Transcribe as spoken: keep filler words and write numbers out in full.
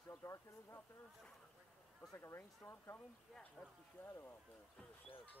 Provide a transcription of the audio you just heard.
See how dark it is out there? Looks like a rainstorm coming? Yeah. That's the shadow out there. The shadow.